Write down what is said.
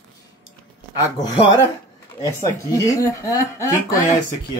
Agora, essa aqui, quem conhece aqui?